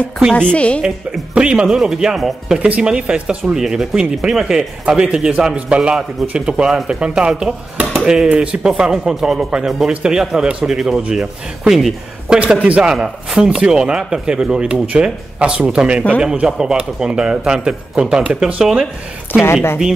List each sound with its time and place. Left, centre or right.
0.3 s a woman's voice: centre
0.8 s speech: centre
2.6 s speech: centre
4.8 s a man's voice: right; by 12.4 s centre
12.6 s a man's voice: right
18.6 s speech: centre
19.4 s speech: left